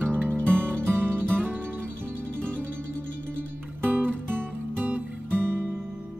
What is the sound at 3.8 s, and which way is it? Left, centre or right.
Music, right.